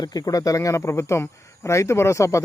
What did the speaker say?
కూడా తెలంగాణ ప్రభుత్వం రైతు భరోసా పథకం.